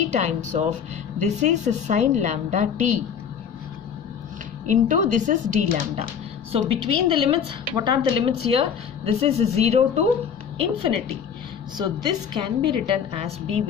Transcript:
Times of this is sine lambda t into this is d lambda. So between the limits, what are the limits here? This is 0 to infinity. So this can be written as B.